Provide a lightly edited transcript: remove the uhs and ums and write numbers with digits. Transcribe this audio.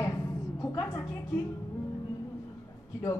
Kukata keki kidogo.